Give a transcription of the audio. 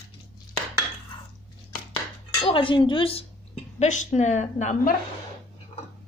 وغادي ندوز باش نعمر.